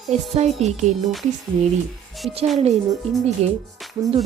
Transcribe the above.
ಎಸ್ಐಟಿಗೆ notice ನೀಡಿ ವಿಚಾರಣೆಯನ್ನು ಇಂದಿಗೆ.